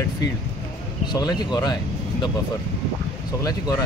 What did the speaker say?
Field सगळ्यांची घरां in the buffer, सगळ्यांची घरां.